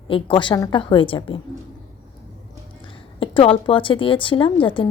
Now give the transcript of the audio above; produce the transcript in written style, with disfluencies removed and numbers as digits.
এই কষানোটা হয়ে যাবে। একটু অল্প আছে দিয়েছিলাম যাতে।